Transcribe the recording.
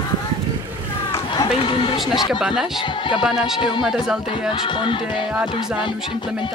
Bem-vindos nas Cabanas. Cabanas é uma das aldeias onde há 2 anos implementamos.